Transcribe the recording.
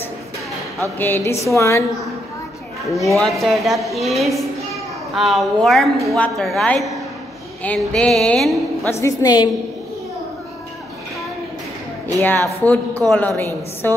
Okay, this one, water, that is warm water, right? And then, what's this name? Yeah, food coloring. So,